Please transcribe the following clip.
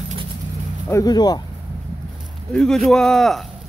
아이고 좋아. 아이고 좋아.